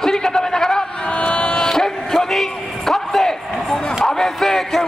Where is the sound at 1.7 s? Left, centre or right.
Centre.